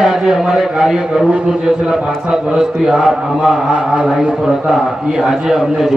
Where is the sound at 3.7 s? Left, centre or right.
Right.